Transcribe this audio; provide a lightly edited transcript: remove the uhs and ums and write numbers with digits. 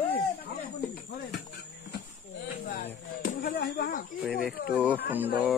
পৰিৱেশটো সুন্দৰ।